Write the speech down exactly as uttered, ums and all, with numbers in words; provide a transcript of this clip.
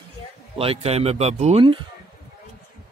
Like I'm a baboon.